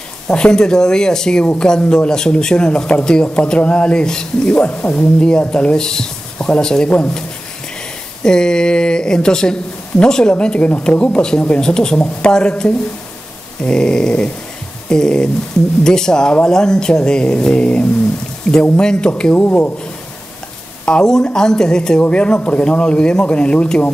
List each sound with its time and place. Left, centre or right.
0.3 s speech: centre
19.3 s speech: left
20.8 s speech: centre